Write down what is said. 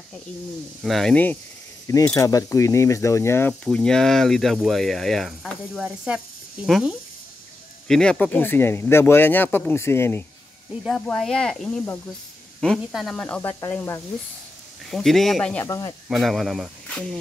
Pakai ini. Nah, ini sahabatku ini Miss daunnya punya lidah buaya ya. Ada dua resep ini. Ini apa fungsinya ini? Lidah buayanya apa fungsinya ini? Lidah buaya ini bagus. Ini tanaman obat paling bagus. Fungsinya banyak banget. Mana? Ini.